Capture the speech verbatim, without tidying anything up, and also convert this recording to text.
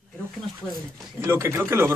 Creo que nos puede beneficiar. Y lo que creo que logró